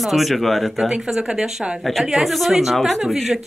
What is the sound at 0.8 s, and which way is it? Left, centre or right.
Speech, centre.